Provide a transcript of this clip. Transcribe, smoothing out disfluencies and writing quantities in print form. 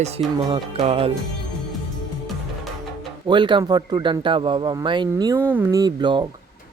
Shri Mahakal. Welcome for to Danta Baba, my new mini blog.